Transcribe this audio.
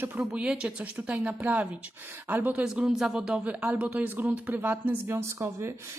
Próbujecie coś tutaj naprawić. Albo to jest grunt zawodowy, albo to jest grunt prywatny, związkowy.